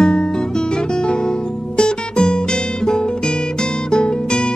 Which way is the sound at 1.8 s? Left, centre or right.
Left.